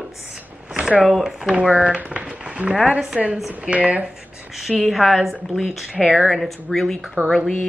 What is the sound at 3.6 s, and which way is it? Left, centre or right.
Speech, right.